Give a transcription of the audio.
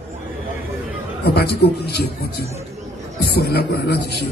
Ọba tí kò kì í ṣe nǹkan tí fún ẹ lágbára láti ṣe.